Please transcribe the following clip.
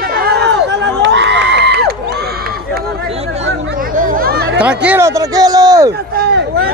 Tranquilo, tranquilo.